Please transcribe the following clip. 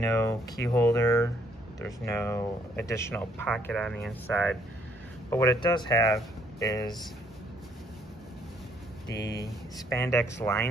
No key holder, there's no additional pocket on the inside. But what it does have is the spandex lining.